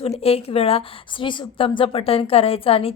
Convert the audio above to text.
एक वेळा श्रीसुक्तमचं पठण करायचं आणि.